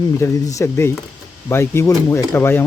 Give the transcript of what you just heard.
Metre যদি check দেই ভাই, কি বলবো, একটা ভাই।